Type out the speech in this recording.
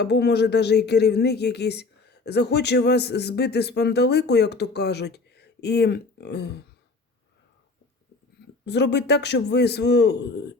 Або, може, навіть і керівник якийсь захоче вас збити з пантелику, як то кажуть, і зробити так, щоб ви свою.